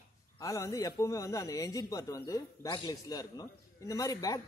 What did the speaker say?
அதில் வந்து எப்பவுமே வந்து அந்த என்ஜின் பார்ட் வந்து பேக் லெக்ஸில் இருக்கணும். இந்த மாதிரி பேக்.